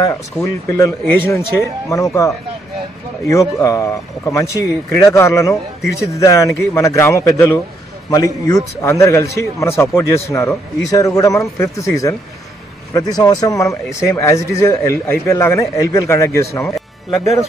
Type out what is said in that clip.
School పిల్లల age నుంచే మనం ఒక మంచి క్రీడాకారులను తీర్చిదిద్దడానికి మన గ్రామ పెద్దలు మళ్ళీ యూత్స్ అందరు కలిసి మన సపోర్ట్ చేస్తున్నారు. ఈసారి కూడా మనం 5th season ప్రతి సంవత్సరం మనం same as it is IPL లాగానే ఎల్పిఎల్ కండక్ట్ చేస్తున్నాము. లక్డారం.